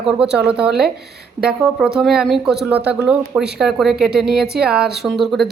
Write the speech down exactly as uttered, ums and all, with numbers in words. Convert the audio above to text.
করব, চলো তাহলে। দেখো, প্রথমে আমি কচুলতাগুলো পরিষ্কার করে কেটে নিয়েছি আর সুন্দর করে।